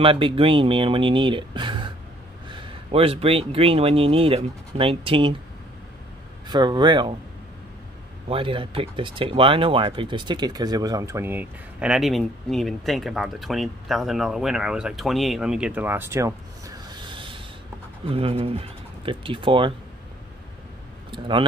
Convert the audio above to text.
My big green, man, when you need it. Where's green when you need him? 19. For real. Why did I pick this ticket? Well, I know why I picked this ticket, because it was on 28. And I didn't even think about the $20,000 winner. I was like, 28, let me get the last two. 54. I don't know.